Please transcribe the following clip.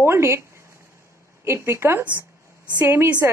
Hold it, it becomes semicircle.